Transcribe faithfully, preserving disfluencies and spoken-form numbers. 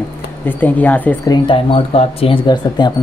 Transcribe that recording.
जिससे कि यहाँ से screen time out को आप चेंज कर सकते हैं अपना।